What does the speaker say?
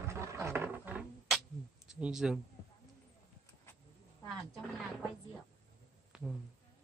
Nó cẩu có. Cháy rừng. Và trong nhà quay rượu. Ừ.